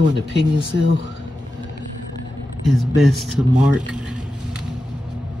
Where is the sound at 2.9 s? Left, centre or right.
Centre.